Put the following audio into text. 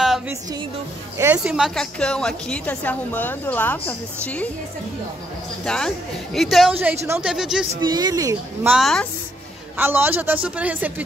Vestindo esse macacão aqui, tá se arrumando lá pra vestir. Tá? Então, gente, não teve o desfile, mas a loja tá super receptiva.